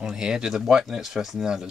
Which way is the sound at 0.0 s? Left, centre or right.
Centre.